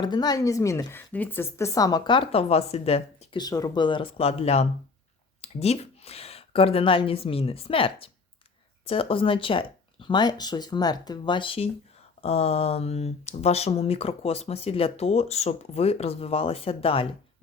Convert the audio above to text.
Кардинальні зміни. Дивіться, та сама карта у вас іде, тільки що робили розклад для дів. Кардинальні зміни. Смерть. Це означає, має щось вмерти в вашому мікрокосмосі для того, щоб ви розвивалися далі.